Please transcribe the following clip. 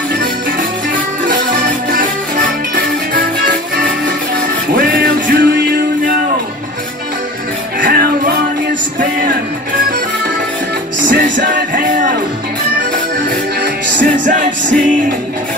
Well, do you know how long it's been since I've held, since I've seen?